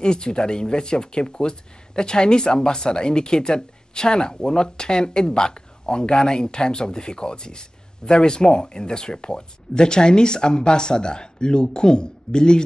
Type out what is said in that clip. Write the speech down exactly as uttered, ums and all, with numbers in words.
Institute at the University of Cape Coast, the Chinese ambassador indicated China will not turn its back on Ghana in times of difficulties. There is more in this report. The Chinese ambassador, Lu Kun, believes.